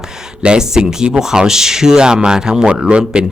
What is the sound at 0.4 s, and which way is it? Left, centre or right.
Speech, centre.